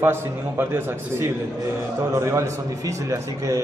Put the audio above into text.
Fácil, ningún partido es accesible, todos los rivales son difíciles, así que.